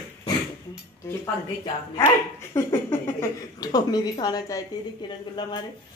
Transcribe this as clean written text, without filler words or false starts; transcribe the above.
चिपक गई चाकू। टॉमी भी खाना चाहती है देखिए रसगुल्ला हमारे।